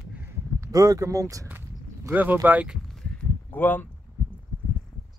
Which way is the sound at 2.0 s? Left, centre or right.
Right.